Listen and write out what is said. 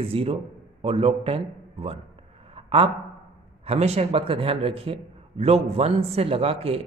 0 और log 10 1। आप हमेशा एक बात का ध्यान रखिए, log 1 से लगा के।